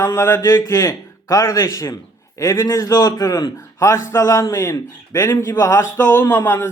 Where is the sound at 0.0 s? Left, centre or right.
Left.